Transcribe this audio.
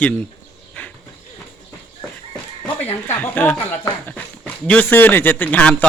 กิน ว่าเป็นหยังจ้าพ่อๆกันล่ะจ้า อยู่ซื่อนี่จะห้ามต